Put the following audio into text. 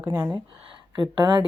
ഞാൻ റിട്ടേൺ.